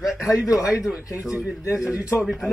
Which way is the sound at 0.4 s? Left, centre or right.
Left.